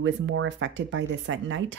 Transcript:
Is more affected by this at night.